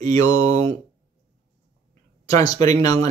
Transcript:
Yung transferring ng